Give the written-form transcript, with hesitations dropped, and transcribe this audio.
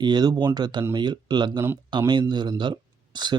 எது போன்ற தன்மையில் லக்னம் அமைந்திருந்தால்.